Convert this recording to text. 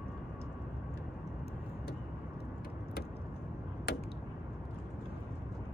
(no speech)